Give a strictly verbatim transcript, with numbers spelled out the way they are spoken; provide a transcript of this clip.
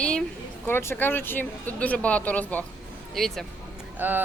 І, коротше кажучи, тут дуже багато розваг. Дивіться. Е,